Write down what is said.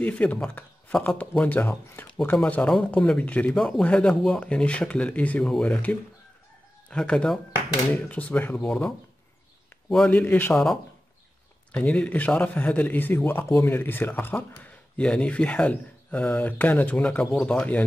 Feedback فقط وانتهى. وكما ترون قمنا بالتجربة، وهذا هو يعني شكل ال IC وهو راكب هكذا، يعني تصبح البوردة. وللإشارة فهذا ال IC هو أقوى من ال IC الآخر، يعني في حال كانت هناك بوردة.